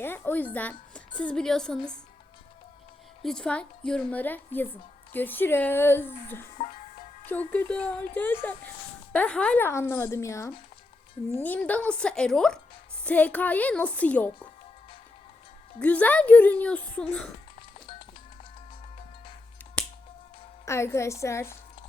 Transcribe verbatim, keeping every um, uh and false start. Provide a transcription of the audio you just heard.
O yüzden siz biliyorsanız lütfen yorumlara yazın. Görüşürüz. Çok kötü arkadaşlar. Ben hala anlamadım ya. Nimda nasıl error? S K Y nasıl yok? Güzel görünüyorsun. Arkadaşlar.